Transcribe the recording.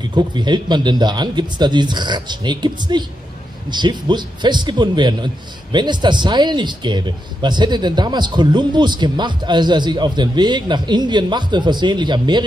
Geguckt, wie hält man denn da an? Gibt's da dieses Ratsch? Nee, gibt's nicht. Ein Schiff muss festgebunden werden. Und wenn es das Seil nicht gäbe, was hätte denn damals Kolumbus gemacht, als er sich auf den Weg nach Indien machte, versehentlich Amerika